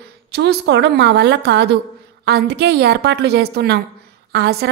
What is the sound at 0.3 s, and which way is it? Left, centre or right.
A woman's voice, right.